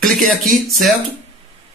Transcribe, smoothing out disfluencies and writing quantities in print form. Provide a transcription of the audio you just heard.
Cliquei aqui, certo?